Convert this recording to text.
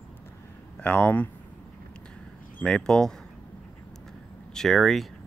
Elm, maple, cherry.